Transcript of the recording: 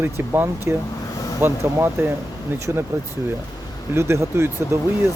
Закриті банки, банкомати, нічого не працює. Люди готуються до виїзду.